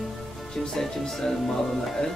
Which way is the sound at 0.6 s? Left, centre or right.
Centre.